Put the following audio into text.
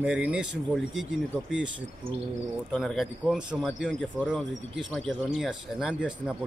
Σημερινή συμβολική κινητοποίηση των εργατικών σωματείων και φορέων Δυτικής Μακεδονίας ενάντια στην